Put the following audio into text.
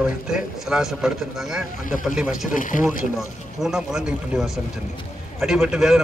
வைத்து சலாசம் படுத்திருந்தாங்க. அந்த பள்ளி மஸ்ஜிதுல் கூன்னு சொல்லுவாங்க. கூனா முழங்கை பள்ளி வாசல்னு சொல்லி அடிபட்டு வேதனை.